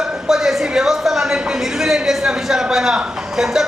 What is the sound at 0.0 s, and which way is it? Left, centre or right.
A man's voice, centre.